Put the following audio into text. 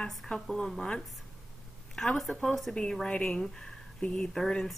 Last couple of months, I was supposed to be writing the third